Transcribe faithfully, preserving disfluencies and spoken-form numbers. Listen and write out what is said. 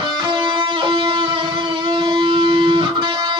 (no speech)